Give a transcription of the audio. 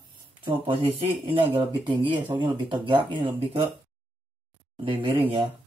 Cuma posisi ini agak lebih tinggi ya, soalnya lebih tegak, ini lebih miring ya.